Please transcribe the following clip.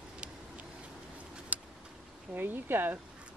There you go.